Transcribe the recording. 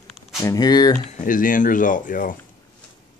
And here is the end result, y'all.